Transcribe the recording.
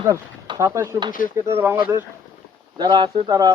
2700 BCS cadre Bangladesh যারা আছে তারা।